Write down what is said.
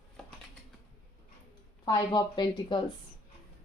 Five of Pentacles.